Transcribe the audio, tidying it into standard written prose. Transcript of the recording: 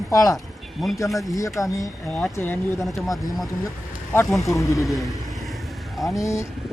पाळा म्हणून त्यांना ही एक आम्ही आजच्या या निवेदनाच्या माध्यमातून एक आठवण करून दिलेली आहे. आणि